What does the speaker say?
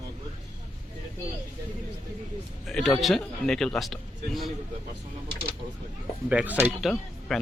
এটা হচ্ছে নেকের কাজটা, ব্যাক সাইডটা।